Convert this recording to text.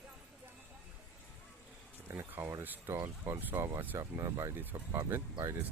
এখানে খাবারের স্টল ফল সব আছে, আপনারা বাইরে সব পাবেন। বাইরে।